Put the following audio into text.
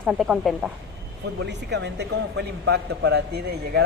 Bastante contenta. Futbolísticamente, ¿cómo fue el impacto para ti de llegar